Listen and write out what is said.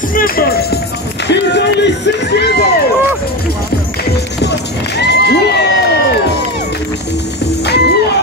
Member, he's only 6 years old. Whoa!